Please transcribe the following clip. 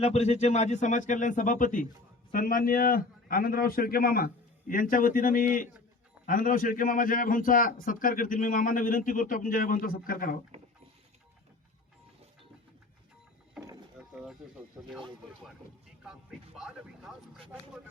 जिल्हा परिषदचे माजी समाज कल्याण सभापती सन्माननीय आनंदराव शेळके मामा यांच्या वतीनं मी आनंदराव शेळके मामा जयाभाऊंचा सत्कार करतील. मी मामांना विनंती करतो, आपण जयाभाऊंचा सत्कार करावा.